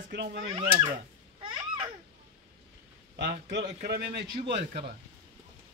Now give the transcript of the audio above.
کرام بمی برم. کرا می چی باید کرا؟